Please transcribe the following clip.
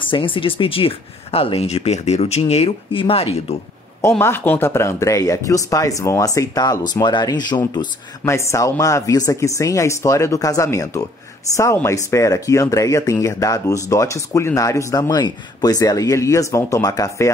Sem se despedir, além de perder o dinheiro e marido. Omar conta para Andréia que os pais vão aceitá-los morarem juntos, mas Salma avisa que sem a história do casamento. Salma espera que Andréia tenha herdado os dotes culinários da mãe, pois ela e Elias vão tomar café.